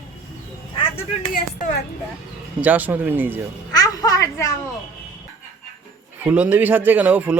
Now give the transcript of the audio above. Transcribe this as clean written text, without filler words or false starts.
আর দুটো নিয়ে আসতে পারতাম। যাওয়ার সময় তুমি নিয়ে যাও। আবার যাবো। ফুলন দেবী সাজছে কেন? ও ফুলন।